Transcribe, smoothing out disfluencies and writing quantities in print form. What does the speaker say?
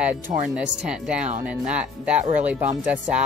Had torn this tent down, and that really bummed us out.